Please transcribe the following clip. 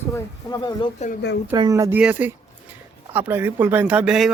ભાઈ, તમે ભાઈ લોક તમે ભાઈ ઉત્તરાયણના દિવસે આપણે વિપુલભાઈ ધાબે આવ્યા.